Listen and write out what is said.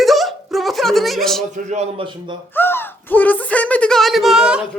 Dedi o? Robotun adı neymiş? Yaramaz çocuğu alın başımda. Poyraz'ı sevmedi galiba. Yaramaz.